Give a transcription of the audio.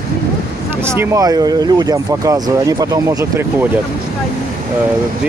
Снимаю людям, показываю, они потом, может, приходят.